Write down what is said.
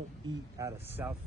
Eat out of South.